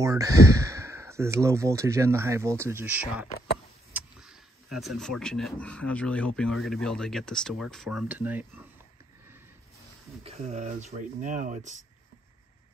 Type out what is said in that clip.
Board, this low voltage and the high voltage is shot. That's unfortunate. I was really hoping we were going to be able to get this to work for him tonight, because right now it's